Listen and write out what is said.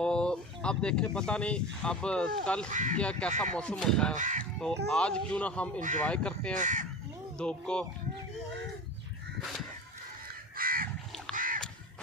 तो अब देखें, पता नहीं अब कल क्या कैसा मौसम होता है, तो आज क्यों ना हम इंजॉय करते हैं धूप को।